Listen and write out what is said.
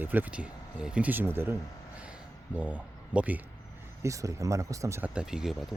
블랙뷰티 빈티지 모델을 뭐 머피, 히스토리 웬만한 custom shop 갖다 비교해봐도.